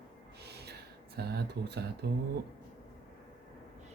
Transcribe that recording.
สาธุ สาธุ